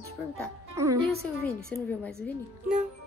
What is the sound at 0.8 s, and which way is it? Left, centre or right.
Speech, centre.